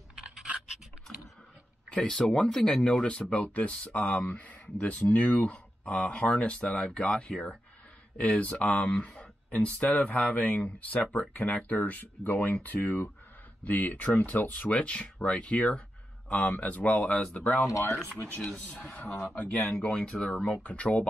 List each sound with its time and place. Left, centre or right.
1.9 s speech: centre; by 14.7 s left
14.7 s speech: left
16.5 s speech: left
17.1 s speech: centre
17.4 s speech: left
18.9 s speech: left
19.4 s speech: left
19.9 s speech: centre